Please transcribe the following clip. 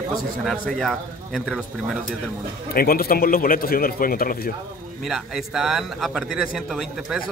Posicionarse ya entre los primeros 10 del mundo. ¿En cuánto están los boletos y dónde los puede encontrar la afición? Mira, están a partir de 120 pesos.